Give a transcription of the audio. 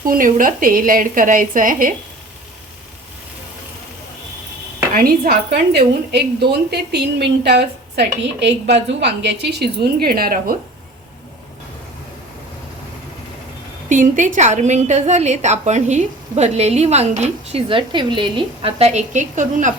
Spoon एवढं तेल add करायचं आहे आणि झाकण देऊन एक 2 ते 3 मिनिटांसाठी एक बाजू वांग्याची शिजवून घेणार आहोत. 3 ते 4 मिनिटं झालेत, आपण ही भरलेली वांगी शिजत ठेवलेली. आता एक एक करून.